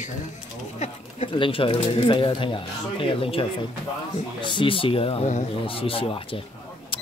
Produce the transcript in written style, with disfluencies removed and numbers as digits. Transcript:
拎出去飛啦，聽日拎出去飛，試試佢啦，試試或者。